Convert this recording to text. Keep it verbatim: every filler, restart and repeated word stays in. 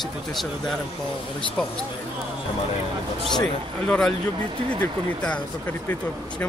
Si potessero dare un po' risposte. Sì, allora gli obiettivi del comitato, che ripeto si chiama